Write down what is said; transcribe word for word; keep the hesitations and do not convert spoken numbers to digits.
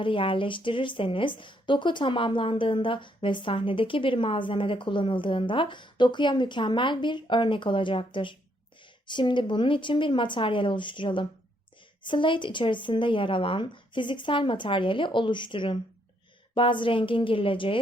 Yerleştirirseniz doku tamamlandığında ve sahnedeki bir malzemede kullanıldığında dokuya mükemmel bir örnek olacaktır. Şimdi bunun için bir materyal oluşturalım. Slate içerisinde yer alan fiziksel materyali oluşturun. Baz rengin girileceği.